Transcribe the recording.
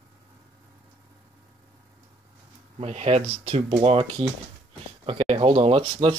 My head's too blocky. Okay, hold on. Let's